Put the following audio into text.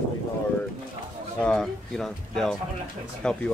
Or you know, they'll help you.